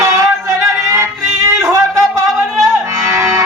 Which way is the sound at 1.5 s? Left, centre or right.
Right.